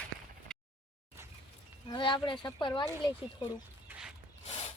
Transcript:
હવે આપણે સફર વારી લઈશું થોડુંક.